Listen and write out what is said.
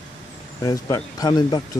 There's back, panning back to